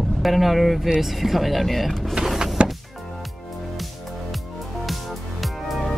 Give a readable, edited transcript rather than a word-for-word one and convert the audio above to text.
Better know how to reverse if you're coming down here.